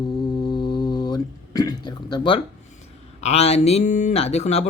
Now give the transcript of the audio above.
এরকম। তারপর আনিন্না, দেখুন আবার।